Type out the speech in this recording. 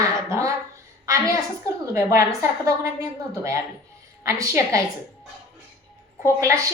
आता. मग आम्ही असंच करत होतो बाई, बाळांना सारखं दवाखान्यात नेत नव्हतो बाई आम्ही. आणि शेकायचं, खोकला.